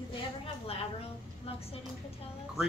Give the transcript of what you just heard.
Do they ever have lateral luxating patellas? Great.